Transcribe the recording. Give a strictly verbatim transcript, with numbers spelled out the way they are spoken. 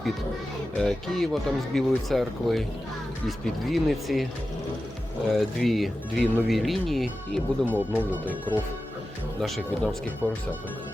Під е, Києва, там з Білої Церкви, і з-під Вінниці. Е, Дві, дві нові лінії, і будемо обновлювати кров наших в'єтнамських поросяток.